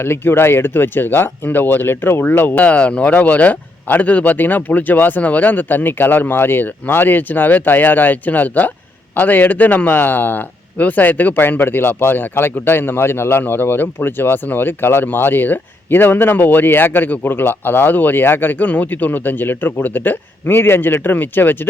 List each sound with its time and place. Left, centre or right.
0.0 s a man's voice: left